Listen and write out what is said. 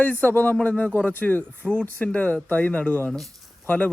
അപ്പോൾ നമ്മളിന്ന് കുറച്ച് ഫ്രൂട്ട്സിന്റെ തൈ നടുവാണ്. ഫല.